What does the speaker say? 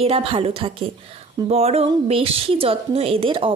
এরা ভালো থাকে, বরং বেশি যত্ন এদের।